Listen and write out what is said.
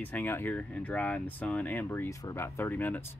These hang out here and dry in the sun and breeze for about 30 minutes.